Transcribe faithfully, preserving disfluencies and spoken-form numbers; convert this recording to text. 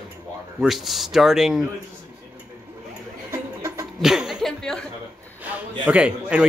We're starting. I can feel it. Okay, and we.